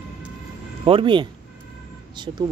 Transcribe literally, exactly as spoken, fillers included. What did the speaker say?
और भी हैं? अच्छा तू।